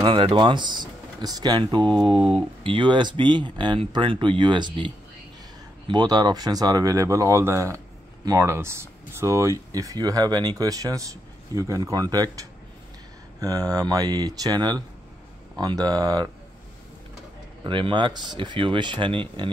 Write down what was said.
Advance, scan to USB and print to USB. Both our options are available, all the models. So if you have any questions, you can contact my channel on the remarks if you wish any.